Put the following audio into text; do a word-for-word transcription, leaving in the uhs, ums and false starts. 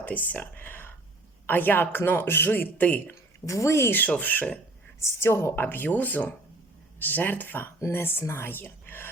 А як но жити, вийшовши з цього аб'юзу, жертва не знає.